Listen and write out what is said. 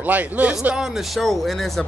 Like, look, it's starting to show, and it's a